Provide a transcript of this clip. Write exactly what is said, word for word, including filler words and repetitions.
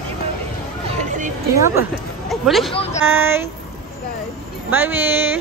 Tengok apa? Boleh? Bye. Bye, Wei.